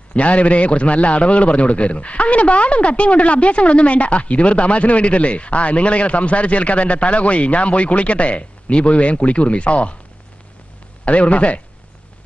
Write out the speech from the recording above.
ഞാൻ ഇവനെ കുറച്ച് നല്ല അടവുകൾ പറഞ്ഞു കൊടുക്കായിരുന്നു. അങ്ങനെ വാളും കത്തിയും കൊണ്ടുള്ള അഭ്യാസങ്ങളൊന്നും വേണ്ട. ഇത് വെറും തമാശന് വേണ്ടിട്ടല്ലേ. ആ, നിങ്ങളിങ്ങനെ സംസാരിച്ച് കേൾക്കാതെ എന്റെ തല പോയി. ഞാൻ പോയി കുളിക്കട്ടെ. നീ പോയി വേഗം കുളിക്കൂ ഉർമീസ്. ഓ. അതെ ഉർമീസേ.